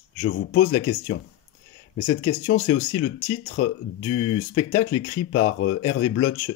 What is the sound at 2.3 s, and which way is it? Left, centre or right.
Speech, left.